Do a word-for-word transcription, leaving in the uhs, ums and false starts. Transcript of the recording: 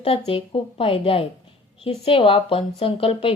तीर्थाचे खूप फायदे आहेत. ही सेवा आपण संकल्प.